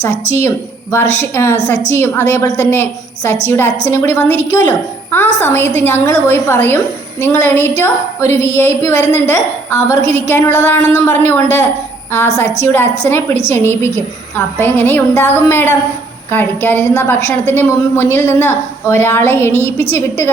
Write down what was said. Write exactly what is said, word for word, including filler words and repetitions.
സച്ചിയും വർഷ സച്ചിയും അതേപോലെ തന്നെ സച്ചിയുടെ അച്ഛനും കൂടി വന്നിരിക്കുമല്ലോ. ആ സമയത്ത് ഞങ്ങൾ പോയി പറയും, നിങ്ങൾ എണീറ്റോ, ഒരു V I P വരുന്നുണ്ട്, അവർക്കിരിക്കാനുള്ളതാണെന്നും പറഞ്ഞുകൊണ്ട് ആ സച്ചിയുടെ അച്ഛനെ പിടിച്ച് എണീപ്പിക്കും. അപ്പം എങ്ങനെയുണ്ടാകും മേഡം? കഴിക്കാനിരുന്ന ഭക്ഷണത്തിന് മുന്നിൽ നിന്ന് ഒരാളെ എണീപ്പിച്ച് വിട്ട്.